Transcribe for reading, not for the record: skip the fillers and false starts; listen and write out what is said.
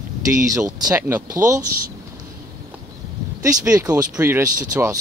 Diesel Tekna Plus. This vehicle was pre-registered to our